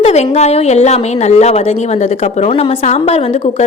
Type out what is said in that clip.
இந்த வெங்காயம் எல்லாமே நல்லா வதங்கி வந்ததுக்கப்புறம் நம்ம சாம்பார் வந்து குக்கர்.